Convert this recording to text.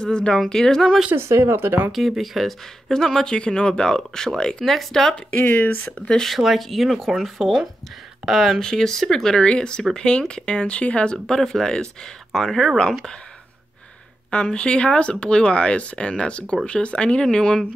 This donkey. There's not much to say about the donkey because there's not much you can know about Schleich. Next up is the Schleich Unicorn Foal. She is super glittery, super pink, and she has butterflies on her rump. She has blue eyes, and that's gorgeous. I need a new one.